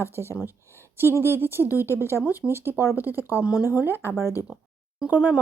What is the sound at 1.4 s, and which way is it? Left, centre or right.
Speech, right.